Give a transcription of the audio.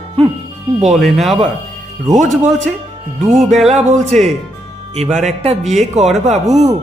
বলে না আবার, রোজ বলছে, দুবেলা বলছে, এবার একটা বিয়ে কর বাবু।